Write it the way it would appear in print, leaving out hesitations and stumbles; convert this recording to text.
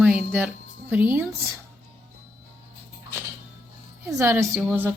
Мейдер Принц. І зараз його.